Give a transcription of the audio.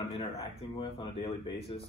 I'm interacting with on a daily basis.